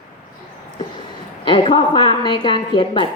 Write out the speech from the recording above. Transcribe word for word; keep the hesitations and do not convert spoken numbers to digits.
เอ่อข้อความในการเขียนบัตร